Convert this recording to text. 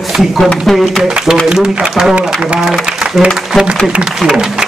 Si compete, dove l'unica parola che vale è competizione.